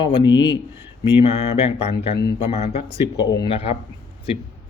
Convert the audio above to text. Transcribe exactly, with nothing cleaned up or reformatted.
วันนี้มีมาแบ่งปันกันประมาณสักสิบกว่าองค์นะครับสิบ